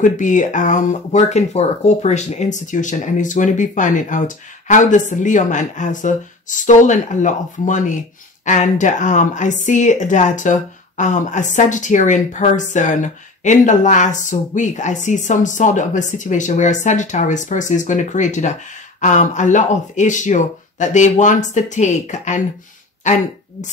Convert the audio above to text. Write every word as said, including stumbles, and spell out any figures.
Could be um, working for a corporation institution, and is going to be finding out how this Leo man has uh, stolen a lot of money. And um, I see that uh, um, a Sagittarian person in the last week, I see some sort of a situation where a Sagittarius person is going to create a, um, a lot of issue that they want to take and and.